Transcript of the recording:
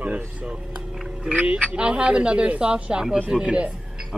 So, I have another soft shackle if you need it.